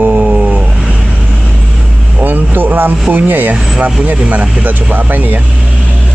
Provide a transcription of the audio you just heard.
Untuk lampunya ya, lampunya di mana? Kita coba apa ini ya?